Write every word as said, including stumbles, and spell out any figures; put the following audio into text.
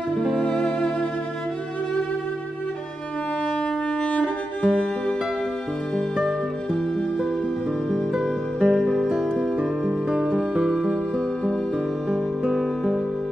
(no speech)